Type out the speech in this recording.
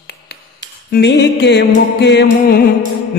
నీకే మొక్కేము.